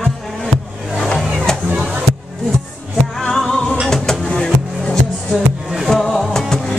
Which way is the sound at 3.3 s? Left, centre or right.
Centre.